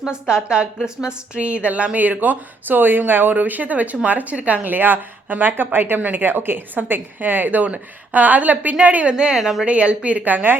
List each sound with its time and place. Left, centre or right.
0.0 s a woman's voice: centre
9.4 s speech: centre
9.6 s a woman's voice: centre